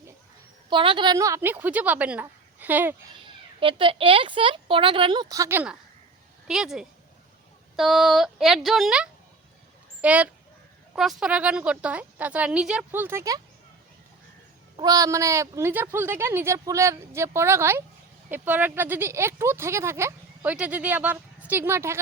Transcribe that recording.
পরাগরেণু আপনি খুঁজে পাবেন না, এতে এক্সের পরাগরেণু থাকে না, ঠিক আছে? তো এর জন্যে এর ক্রস পরাগায়ন করতে হয়। তাছাড়া নিজের ফুল থেকে মানে নিজের ফুল থেকে নিজের ফুলের যে পরাগ হয়, এই পরাগটা যদি একটু থেকে থাকে, ওইটা যদি আবার স্টিগমা ঢাকা।